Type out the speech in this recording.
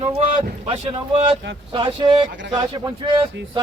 90, 590, 600, 625.